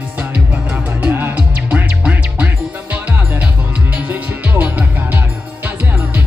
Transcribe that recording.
Saiu pra trabalhar. O namorado era bonzinho, gente boa pra caralho. Mas ela